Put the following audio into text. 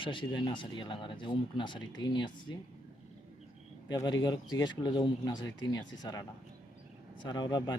যায় নার্সারি এলাকায় যে অমুক নার্সারি থেকে নিয়ে আসছি। ব্যাপারী ঘর জিজ্ঞেস করলো যে অমুক নার্সারি থেকে নিয়ে আসছি চারাটা, চারা ওরা বাড়ি।